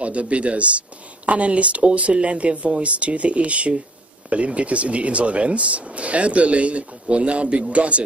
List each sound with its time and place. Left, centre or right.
0.0 s speech: right